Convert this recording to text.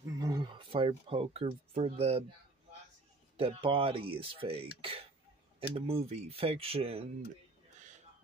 Fire poker for the body is fake. In the movie fiction.